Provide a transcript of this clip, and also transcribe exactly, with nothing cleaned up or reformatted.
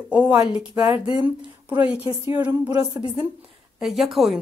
Ovallik verdim. Burayı kesiyorum. Burası bizim yaka oyun.